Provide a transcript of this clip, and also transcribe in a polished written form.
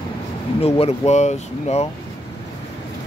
You knew what it was, you know.